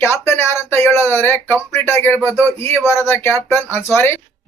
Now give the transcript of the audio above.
Captain ಯಾರಂತ ಹೇಳೋದಾದ್ರೆ complete ಆಗಿ ಹೇಳ್ಬೋದು, ಈ ವಾರದ ಕ್ಯಾಪ್ಟನ್, ಸಾರಿ.